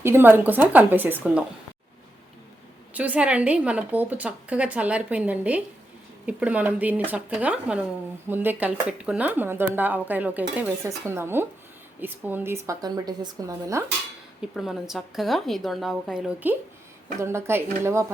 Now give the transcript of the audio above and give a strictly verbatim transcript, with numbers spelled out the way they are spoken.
ఇది మరి ఇంకోసారి కలిపేసేసుకుందాం. చూసారండి, మన పోపు చక్కగా చల్లారిపోయిందండి. ఇప్పుడు మనం దీన్ని చక్కగా మనం ముందే కలిపి పెట్టుకున్న మన దొండ ఆవకాయలోకి అయితే వేసేసుకుందాము. ఈ స్పూన్ తీసి పక్కన పెట్టేసేసుకుందాం ఇలా. ఇప్పుడు మనం చక్కగా ఈ దొండ ఆవకాయలోకి దొండకాయ నిలవ.